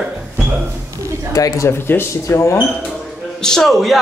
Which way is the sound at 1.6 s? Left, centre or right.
Left.